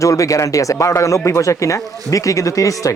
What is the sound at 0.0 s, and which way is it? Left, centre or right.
Speech, left.